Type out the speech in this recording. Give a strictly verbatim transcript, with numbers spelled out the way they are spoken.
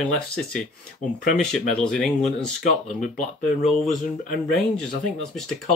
Left City, won Premiership medals in England and Scotland with Blackburn Rovers and, and Rangers. I think that's Mister Colin.